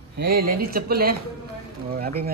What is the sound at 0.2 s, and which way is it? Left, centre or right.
Speech, right.